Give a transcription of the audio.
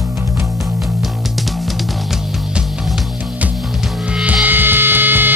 (no speech)